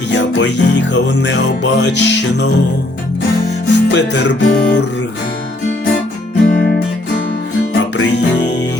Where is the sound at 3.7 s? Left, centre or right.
Left.